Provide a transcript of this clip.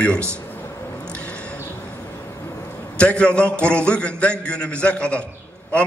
Diyoruz. Tekrardan kurulduğu günden günümüze kadar.